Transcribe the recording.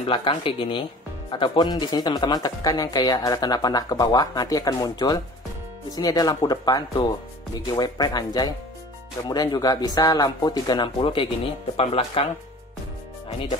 Belakang kayak gini, ataupun di sini teman-teman tekan yang kayak ada tanda panah ke bawah, nanti akan muncul. Di sini ada lampu depan tuh, GG Pride anjay. Kemudian juga bisa lampu 360 kayak gini, depan belakang. Nah, ini.